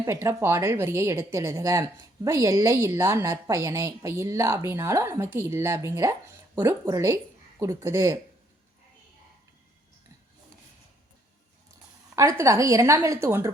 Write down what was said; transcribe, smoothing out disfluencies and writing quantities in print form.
பெற்ற பாடல் வரியை எடுத்து எழுதுக. இப்போ எல்லை இல்லா நற்பயனை. இப்போ இல்லை அப்படின்னாலும் நமக்கு இல்லை அப்படிங்கிற ஒரு பொருளை கொடுக்குது. அடுத்ததாக இரண்டாம் எழுத்து ஒன்று.